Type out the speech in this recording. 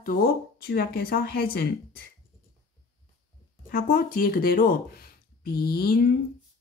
또 축약해서 hasn't 하고 뒤에 그대로 been.